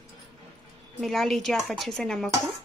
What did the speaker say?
मिला लीजिए आप अच्छे से नमक को।